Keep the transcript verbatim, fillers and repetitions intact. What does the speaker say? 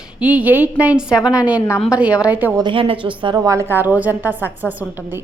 ఈ eight nine seven అనే number ఎవరైతే ఉదయాన్నే చూస్తారో వాళ్ళకి ఆ రోజంతా సక్సెస్ ఉంటుంది.